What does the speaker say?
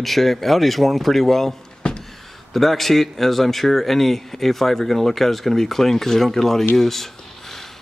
Good shape. Audi's worn pretty well. The back seat, as I'm sure any A5 you're going to look at, is going to be clean because they don't get a lot of use.